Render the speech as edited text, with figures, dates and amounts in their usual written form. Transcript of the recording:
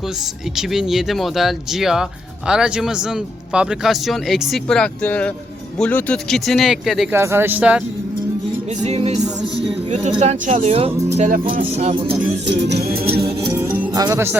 2007 model Gia aracımızın fabrikasyon eksik bıraktığı Bluetooth kitini ekledik arkadaşlar. Müziğimiz YouTube'dan çalıyor. Telefonu ha, burada. Arkadaşlar.